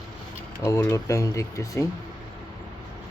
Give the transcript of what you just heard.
ওভারলোডটা আমি দেখতেছি।